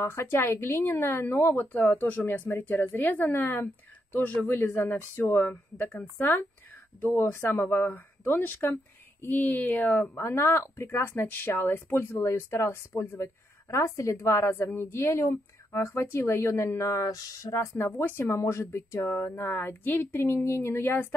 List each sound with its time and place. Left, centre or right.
0.1 s a woman's voice: left
10.1 s speech: left
17.0 s speech: left
17.6 s speech: left
20.4 s speech: left